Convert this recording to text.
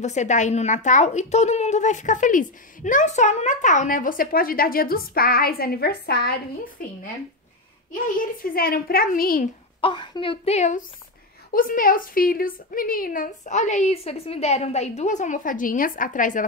Você dá aí no Natal e todo mundo vai ficar feliz. Não só no Natal, né? Você pode dar Dia dos Pais, aniversário, enfim, né? E aí eles fizeram pra mim, oh, meu Deus, os meus filhos, meninas, olha isso, eles me deram daí duas almofadinhas, atrás ela